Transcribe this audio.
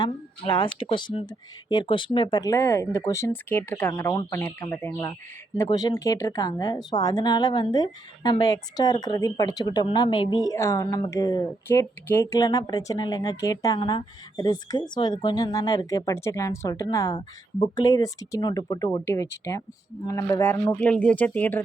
Last question year question பேப்பரில் இந்த questions கேட்டிருக்காங்க. ரவுண்ட் பண்ணியிருக்கேன் பார்த்தீங்களா? இந்த கொஷின் கேட்டிருக்காங்க. ஸோ அதனால வந்து நம்ம எக்ஸ்ட்ரா இருக்கிறதையும் படிச்சுக்கிட்டோம்னா மேபி நமக்கு கேட்கலன்னா பிரச்சனை இல்லைங்க, கேட்டாங்கன்னா ரிஸ்க்கு. ஸோ இது கொஞ்சம் தானே இருக்குது, படிச்சுக்கலான்னு சொல்லிட்டு நான் புக்லேயே இதை ஸ்டிக்கி நோட்டு போட்டு ஒட்டி வச்சுட்டேன். நம்ம வேறு நோட்டில் எழுதி வச்சா தேடுறது.